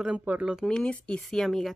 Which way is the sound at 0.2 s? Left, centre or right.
Right.